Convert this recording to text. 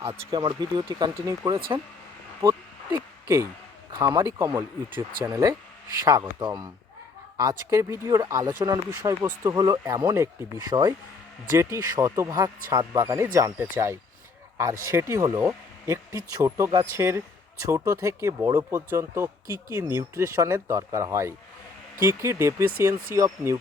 আজকে আমার ভিডিওটি কন্টিনিউ করেছেন, প্রত্যেককেই খামারি কমল ইউটিউব চ্যানেলে স্বাগতম। আজকের ভিডিওর আলোচনার বিষয়বস্তু হলো এমন একটি বিষয় যেটি শতভাগ ছাদ বাগানে জানতে চাই, আর সেটি হলো একটি ছোট গাছের ছোট থেকে বড় পর্যন্ত কি কি নিউট্রিশনের দরকার হয়, কী কী ডেফিসিয়েন্সি অফ।